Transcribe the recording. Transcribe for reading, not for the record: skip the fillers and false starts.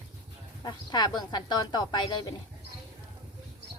ไปถ้าเบิ่งขั้นตอนต่อไปเลยบัดนี้